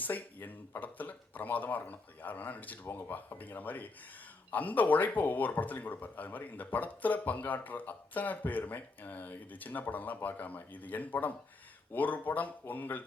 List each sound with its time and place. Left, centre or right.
0.0 s speech: left